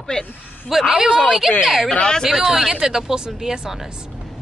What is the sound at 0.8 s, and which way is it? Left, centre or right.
Speech, right.